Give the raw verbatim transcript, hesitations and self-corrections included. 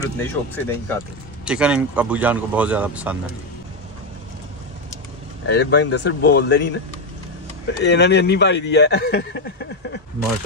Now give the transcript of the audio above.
उतने शौक से नहीं खाते। चिकन इन अबू जान को बहुत ज़्यादा पसंद है। अरे भाई दसर बोलते नहीं ना, इन्होंने इन्नी पाई दी है।